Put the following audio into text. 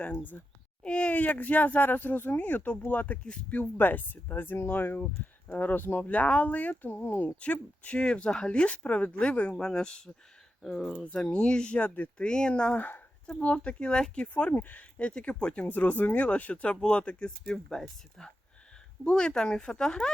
І як я зараз розумію, то була така співбесіда. Зі мною розмовляли, тому, ну, чи взагалі справедливий у мене ж заміжжя, дитина. Це було в такій легкій формі. Я тільки потім зрозуміла, що це була така співбесіда. Були там і фотографії.